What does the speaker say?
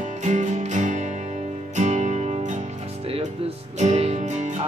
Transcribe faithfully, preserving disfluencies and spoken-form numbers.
I stay up this late.